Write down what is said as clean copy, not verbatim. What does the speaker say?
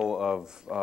Of